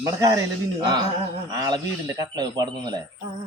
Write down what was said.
നമ്മുടെ കാരയിലെ ബിനു. ആളെ വീടിന്റെ കട്ടില പാടുന്നല്ലേ.